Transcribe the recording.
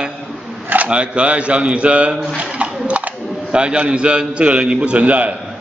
来，可爱小女生，可爱小女生，这个人已经不存在了。